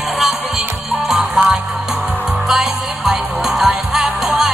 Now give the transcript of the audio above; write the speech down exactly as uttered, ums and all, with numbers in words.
รักผู้หญิงจากได้ ใครซื้อไปถูกใจแถมด้วย